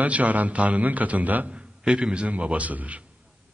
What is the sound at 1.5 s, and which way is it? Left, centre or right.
A man's voice, right.